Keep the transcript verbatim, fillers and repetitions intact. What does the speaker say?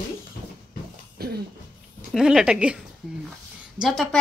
लटक गया। जब तक।